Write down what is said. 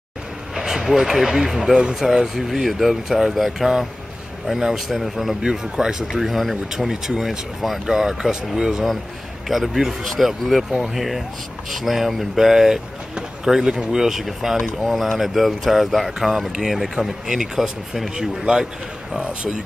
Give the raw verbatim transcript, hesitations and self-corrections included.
It's your boy K B from Dubs and Tires T V at dubs and tires dot com. Right now we're standing in front of a beautiful Chrysler three hundred with twenty-two inch Avant-Garde custom wheels on it. Got a beautiful step lip on here, slammed and bagged. Great looking wheels. You can find these online at dubs and tires dot com. Again, they come in any custom finish you would like. Uh, so you